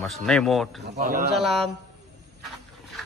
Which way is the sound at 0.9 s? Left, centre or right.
Right.